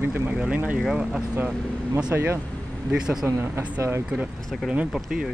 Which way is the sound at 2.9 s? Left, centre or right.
Centre.